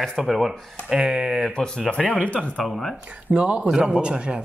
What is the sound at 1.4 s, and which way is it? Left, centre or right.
Speech, centre.